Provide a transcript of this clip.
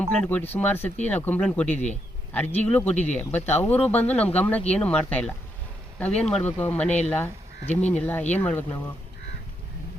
Complaint ಕೊಟ್ಟು ಸುಮಾರು ಸತಿ ನಾವು ಕಂಪ್ಲೇಂಟ್ ಕೊಟ್ಟಿದ್ವಿ, ಅರ್ಜಿಗಳು ಕೊಟ್ಟಿದ್ವಿ. ಬಟ್ ಅವರು ಬಂದು ನಮ್ಮ ಗಮನಕ್ಕೆ ಏನೂ ಮಾಡ್ತಾಯಿಲ್ಲ. ನಾವೇನು ಮಾಡಬೇಕು? ಮನೆ ಇಲ್ಲ, ಜಮೀನಿಲ್ಲ, ಏನು ಮಾಡ್ಬೇಕು ನಾವು?